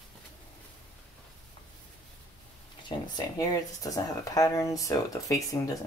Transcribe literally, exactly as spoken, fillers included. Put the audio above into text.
Doing the same here. This doesn't have a pattern, so the facing doesn't